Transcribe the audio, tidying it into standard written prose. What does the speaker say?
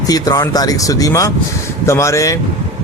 થી 3 તારીખ સુધીમાં તમારે.